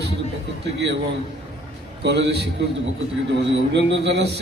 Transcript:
পক্ষ থেকে এবং কলেজের শিক্ষকদের পক্ষ থেকে তোমাদের অভিনন্দন জানাচ্ছি।